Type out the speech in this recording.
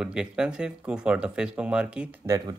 Would be expensive, go for the Facebook market. That would